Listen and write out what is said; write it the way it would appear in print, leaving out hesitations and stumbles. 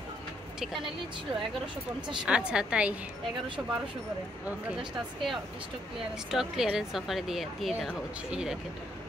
ঠিক আছে। চ্যানেলই ছিল 1150। আচ্ছা, তাই। 1100 1200 করে। আমরা জাস্ট আজকে stock clearance অফারে দিয়ে দিয়ে দেওয়া হচ্ছে। এই দেখেন।